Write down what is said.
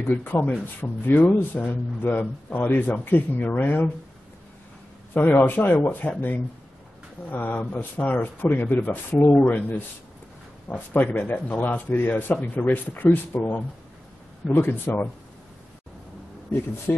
Good comments from viewers and ideas I'm kicking around. So anyway, I'll show you what's happening as far as putting a bit of a floor in this. I spoke about that in the last video, something to rest the crucible on. We'll look inside. You can see